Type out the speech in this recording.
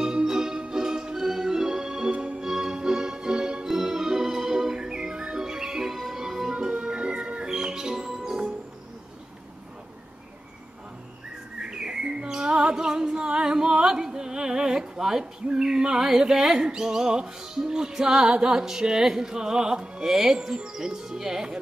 La donna è mobile, qual piuma al vento, muta d'accento e di pensiero.